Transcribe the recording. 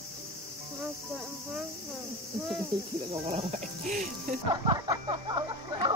何言ってるかわからない。